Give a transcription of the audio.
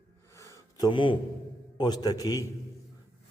Тому ось такий.